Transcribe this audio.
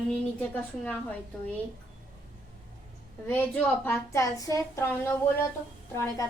ની નીચે કશું ના હોય તો 1. હવે જો ભાગ ચાલશે 3નો બોલો તો 3 એકા.